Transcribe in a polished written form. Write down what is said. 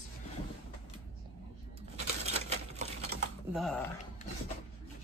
The